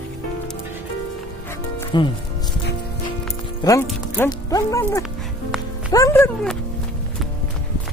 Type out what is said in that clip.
Run, run, run, run, run. Run, run, run.